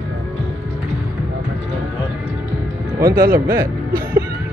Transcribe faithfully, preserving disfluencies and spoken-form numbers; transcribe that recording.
One dollar bet.